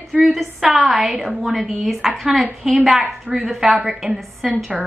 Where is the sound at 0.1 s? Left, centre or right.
Centre.